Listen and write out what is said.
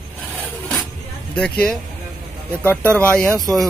देखिए ये कट्टर भाई हैं सोए।